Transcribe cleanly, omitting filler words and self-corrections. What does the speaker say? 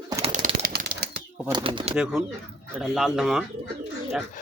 দেখুন, এটা লাল ধামা। এক।